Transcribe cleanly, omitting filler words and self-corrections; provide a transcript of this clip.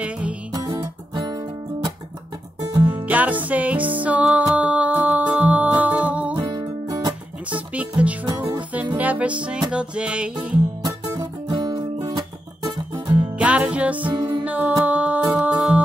Gotta say so and speak the truth in every single day. Gotta just know.